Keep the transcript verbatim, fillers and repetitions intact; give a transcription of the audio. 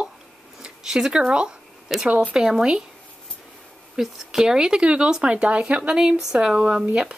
She's a girl. It's her little family. With Gary the Googles, my dad came up with the name, so um, yep.